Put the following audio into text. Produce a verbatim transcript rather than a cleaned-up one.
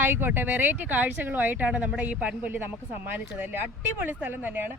ആയിക്കോട്ടെ, വെറൈറ്റി കാഴ്ചകളുമായിട്ടാണ് നമ്മുടെ ഈ പൻപൊല്ലി നമുക്ക് സമ്മാനിച്ചത് അല്ലേ? അടിപൊളി സ്ഥലം തന്നെയാണ്.